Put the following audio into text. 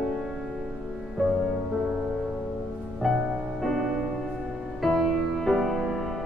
(no speech)